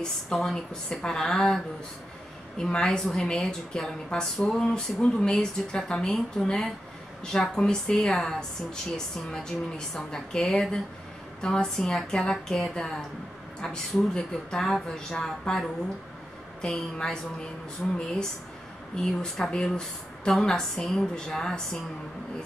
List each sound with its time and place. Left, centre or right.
0.0 s speech: centre
4.4 s a sound: centre
4.6 s speech: centre